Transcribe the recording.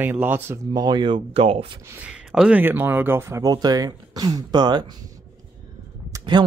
Lots of Mario Golf. I was gonna get Mario Golf for my birthday, but